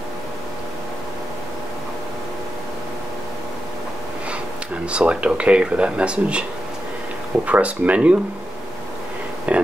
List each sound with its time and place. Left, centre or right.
4.8 s speech: centre
7.4 s speech: right
9.5 s a sound: centre